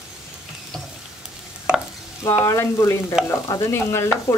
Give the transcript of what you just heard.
വാളൻ പുളി ഉണ്ടല്ലോ, അത് നിങ്ങളുടെ